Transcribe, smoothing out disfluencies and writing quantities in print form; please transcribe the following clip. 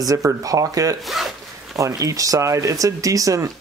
Zippered pocket on each side. It's a decent